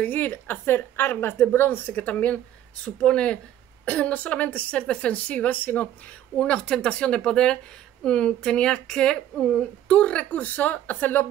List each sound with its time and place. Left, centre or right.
0.0 s a woman's voice: left